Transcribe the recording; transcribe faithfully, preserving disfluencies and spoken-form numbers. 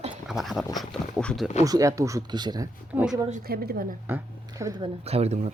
আবার আবার ওষুধ ওষুধ ওষুধ, এত ওষুধ কিসের? হ্যাঁ। তুমি সবার ওষুধ খাইবে দিবা না? হ্যাঁ? খাইবে দিবা না? খাবার দেবো না।